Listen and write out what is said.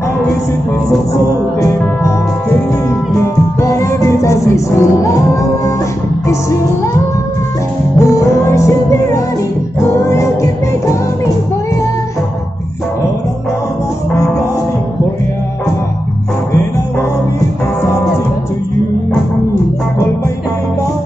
I wish it wasn't so damn hard to leave ya, but every time it's you la la la, it's you la la la. Ooh, I should be running. Ooh, you keep me coming for ya. All along I'll be coming for ya, and I hope it means something to you. Call my name out.